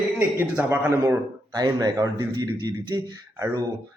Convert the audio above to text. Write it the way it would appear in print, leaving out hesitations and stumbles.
Picnic, কিন্তু যাবৰ কাৰণে মোৰ টাইম নাই, কাৰণ duty, duty, duty আৰু।